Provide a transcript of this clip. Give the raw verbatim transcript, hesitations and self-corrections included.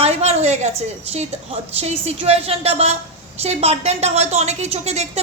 দায়ভার হয়ে গেছে। সেই সেই সিচুয়েশনটা বা সেই বার্ডেনটা হয়তো অনেকেই চোখে দেখতে।